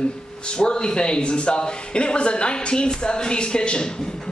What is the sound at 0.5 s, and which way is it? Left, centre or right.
A man's voice, left.